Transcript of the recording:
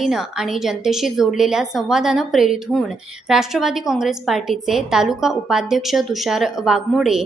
आणि जनतेशी जोडलेल्या संवादानं प्रेरित होऊन राष्ट्रवादी काँग्रेस पार्टीचे तालुका उपाध्यक्ष तुषार वाघमोडे.